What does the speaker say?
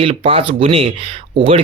5 गुन्हे उघड.